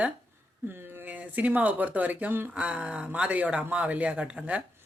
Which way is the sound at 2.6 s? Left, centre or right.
Centre.